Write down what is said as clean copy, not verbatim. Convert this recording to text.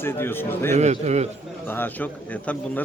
Ediyorsunuz değil mi? Evet. Daha çok. Tabii bunları.